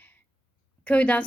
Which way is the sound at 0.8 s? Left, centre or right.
Left.